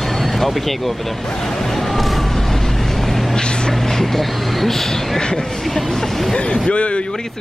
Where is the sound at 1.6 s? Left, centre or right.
Centre.